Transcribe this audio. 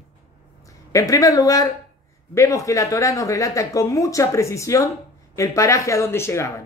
En primer lugar, vemos que la Torá nos relata con mucha precisión el paraje a donde llegaban.